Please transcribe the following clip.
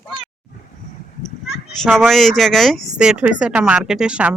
সবাই এই জায়গায় সেট হয়েছে, এটা মার্কেটের সামনে।